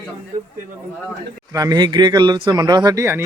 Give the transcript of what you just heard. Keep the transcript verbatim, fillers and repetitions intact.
तर आम्ही हे ग्रे कलरचं मंडळासाठी आणि.